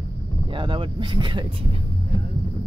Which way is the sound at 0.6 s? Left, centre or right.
Right.